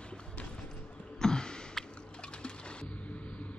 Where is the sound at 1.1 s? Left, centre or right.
Centre.